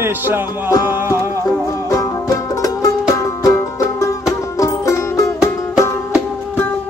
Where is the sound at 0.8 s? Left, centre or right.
Right.